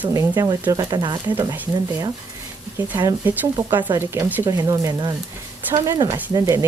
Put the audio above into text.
냉장고에 들어갔다 나왔다 해도 맛있는데요. 이렇게 잘 대충 볶아서 이렇게 음식을 해 놓으면은 처음에는 맛있는데.